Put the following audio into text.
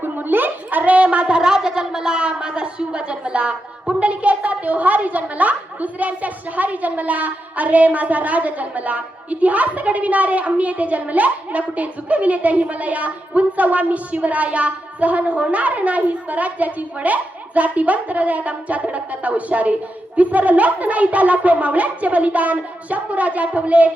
मुरली, अरे माझा राजा जन्मला, माझा शिवबा जन्मला, पुंडलिकेचा त्योहारी जन्मला, दुसऱ्यांच्या शहारी जन्मला, अरे माझा राजा जन्मला. इतिहास घडविणारे आम्ही येथे जन्मले, ना कुठे झुकविले त्या हिमालया, उंचवू आम्ही शिवराया, सहन होणार नाही स्वराज्याची फळे, जातीवंत हृदयात आमच्या धडकतात हुशारे. विसरलोच नाही त्या लाखो मावळ्यांचे बलिदान, शंभूराजे आठवले.